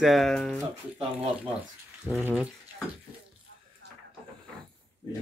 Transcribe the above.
Am luat masă.